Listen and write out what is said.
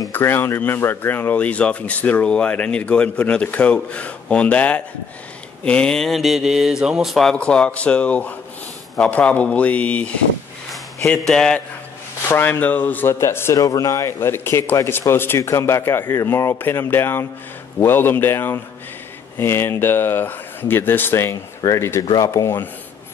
Ground, remember I ground all these off. You can see the little light. I need to go ahead and put another coat on that. And it is almost 5 o'clock, so I'll probably hit that, prime those, let that sit overnight, let it kick like it's supposed to, come back out here tomorrow, pin them down, weld them down, and get this thing ready to drop on.